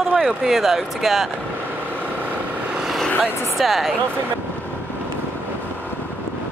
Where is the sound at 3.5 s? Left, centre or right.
Centre.